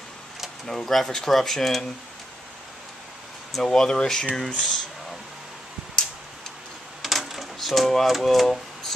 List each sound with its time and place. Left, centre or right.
0.7 s speech: centre
3.5 s speech: centre
7.0 s typewriter: centre